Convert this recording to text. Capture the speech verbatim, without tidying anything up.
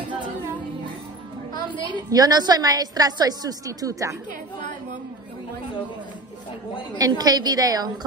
Yo no soy maestra, soy sustituta. ¿En qué video?